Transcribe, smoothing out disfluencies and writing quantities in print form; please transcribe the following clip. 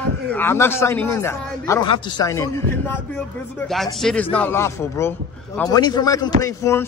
I'm not signing in that. I don't have to sign in. So you cannot be a visitor. That shit is not lawful, bro. I'm waiting for my complaint forms.